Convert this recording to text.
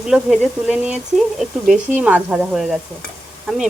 এগুলো ভেজে তুলে নিয়েছি, একটু বেশিই মাছ ভাজা হয়ে গেছে। আমি।